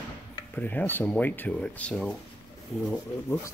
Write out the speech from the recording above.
But it has some weight to it, so, you know, it looks